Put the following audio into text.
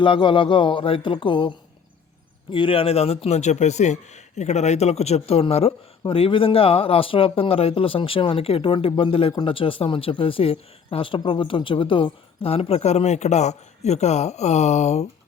ఎలాగో అలాగో రైతులకు యూరియా అనేది అందుతుందని చెప్పేసి ఇక్కడ రైతులకు చెప్తూ ఉన్నారు. మరి ఈ విధంగా రాష్ట్ర వ్యాప్తంగా రైతుల సంక్షేమానికి ఎటువంటి ఇబ్బంది లేకుండా చేస్తామని చెప్పేసి రాష్ట్ర ప్రభుత్వం చెబుతూ దాని ప్రకారమే ఇక్కడ ఈ యొక్క.